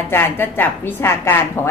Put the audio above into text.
อาจารย์ก็จับวิชาการของ